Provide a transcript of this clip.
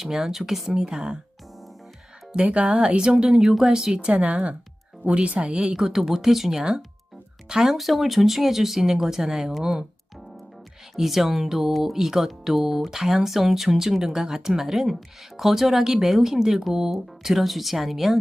좋겠습니다. 내가 이 정도는 요구할 수 있잖아. 우리 사이에 이것도 못 해주냐? 다양성을 존중해 줄 수 있는 거잖아요. 이 정도, 이것도, 다양성 존중 등과 같은 말은 거절하기 매우 힘들고 들어주지 않으면